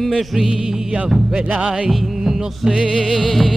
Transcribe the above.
Me ría la inocencia.